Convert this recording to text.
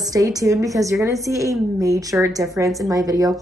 Stay tuned because you're gonna see a major difference in my video